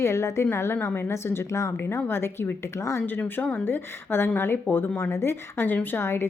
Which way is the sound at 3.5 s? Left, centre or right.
Left.